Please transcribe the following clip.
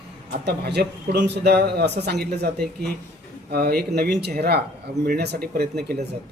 आता भाजपकडून सुद्धा असं सांगितलं जाते की एक नवीन चेहरा मिळण्यासाठी प्रयत्न केला जातो.